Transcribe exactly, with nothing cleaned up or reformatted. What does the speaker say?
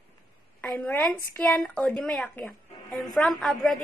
I'm Renskian Odimayakyak. I'm from Abra.